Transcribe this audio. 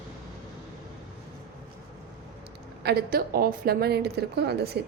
அடுத்து of lemon எடுத்திருக்கோம், அதை சேர்த்து.